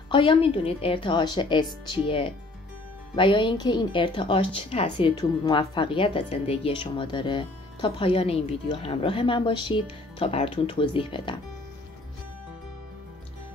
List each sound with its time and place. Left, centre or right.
0.1 s a woman's voice: centre